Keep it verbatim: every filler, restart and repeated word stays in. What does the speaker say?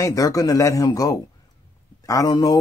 They're gonna let him go. I don't know.